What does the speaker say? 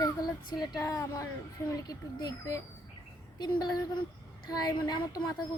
দেখা গেলো ছেলেটা আমার ফ্যামিলিকে একটু দেখবে। তিন বেলা যখন খাই, মানে আমার তো মাথা।